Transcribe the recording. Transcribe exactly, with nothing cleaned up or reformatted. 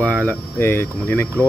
Eh, como tiene cloro.